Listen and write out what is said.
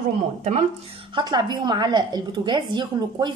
رمان، تمام. هطلع بيهم على البوتاجاز يغلوا كويس.